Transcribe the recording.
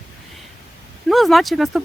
Ну, значить, наступного.